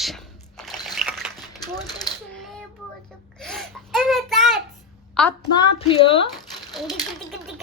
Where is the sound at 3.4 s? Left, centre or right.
Centre.